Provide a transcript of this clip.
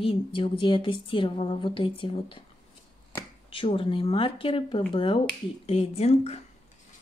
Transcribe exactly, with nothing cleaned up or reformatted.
Видео, где я тестировала вот эти вот черные маркеры Pebeo и Edding.